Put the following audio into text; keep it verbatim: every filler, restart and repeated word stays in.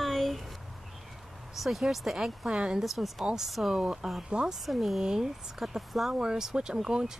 So here's the eggplant, and this one's also uh, blossoming. It's got the flowers, which I'm going to